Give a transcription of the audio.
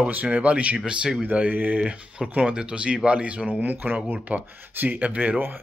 La questione dei pali ci perseguita e qualcuno ha detto sì, i pali sono comunque una colpa. Sì, è vero.